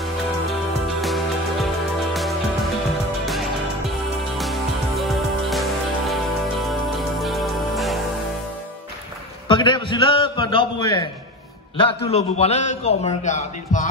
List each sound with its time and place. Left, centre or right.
1.0 s music: centre
4.4 s music: centre
9.5 s a man's voice: centre